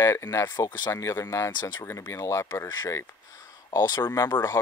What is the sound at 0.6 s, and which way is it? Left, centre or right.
Speech, left.